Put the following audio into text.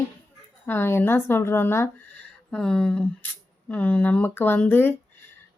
என்ன சொல்கிறோன்னா, நமக்கு வந்து.